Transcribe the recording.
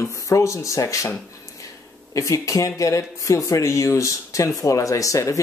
Frozen section. If you can't get it, feel free to use tin foil, as I said. If you